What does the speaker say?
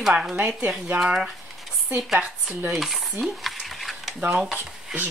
Vers l'intérieur ces parties-là ici. Donc, je